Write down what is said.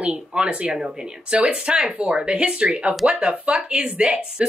Honestly have no opinion. So it's time for the history of what the fuck is this? The